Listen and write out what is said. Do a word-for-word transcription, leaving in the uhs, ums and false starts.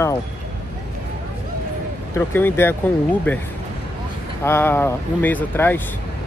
Troquei uma ideia com o Uber há um mês atrás.